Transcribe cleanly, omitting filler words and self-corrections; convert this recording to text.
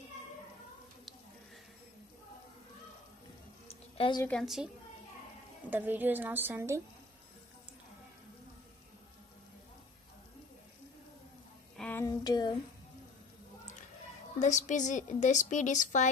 As you can see, the video is now sending, and the speed is 5.